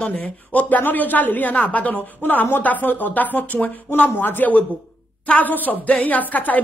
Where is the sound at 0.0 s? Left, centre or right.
Left.